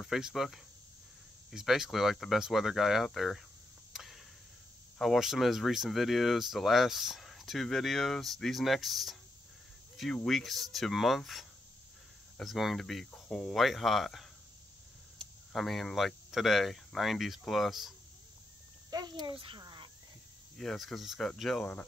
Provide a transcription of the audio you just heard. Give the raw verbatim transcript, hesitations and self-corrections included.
Facebook. He's basically like the best weather guy out there. I watched some of his recent videos, the last two videos. These next few weeks to month is going to be quite hot. I mean, like today, nineties plus. Your hair's hot. Yeah, it's 'cause it's got gel on it.